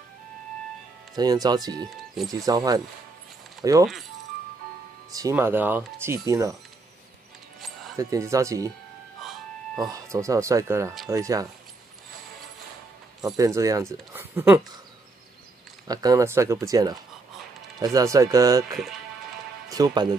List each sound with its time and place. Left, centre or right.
1.1 s speech: centre
3.6 s speech: centre
5.1 s speech: centre
8.0 s speech: centre
9.2 s music: centre
9.8 s speech: centre
13.6 s speech: centre
15.9 s speech: centre
18.7 s speech: centre
19.7 s speech: centre